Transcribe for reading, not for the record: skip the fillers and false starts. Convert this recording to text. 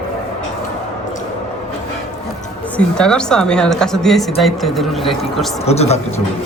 চিন্তা করছো, আমি এর কাছে দিয়েছি দায়িত্ব, এদের রুটিটা কি করছে। হচ্ছে থাক কিছু।